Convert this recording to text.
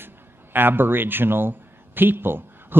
Aboriginal people.